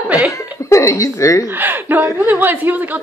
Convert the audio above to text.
Are you serious? No, I really was. He was like, oh,